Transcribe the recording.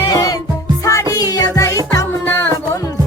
ছাড়িয়া যাইতাম না বন্ধু।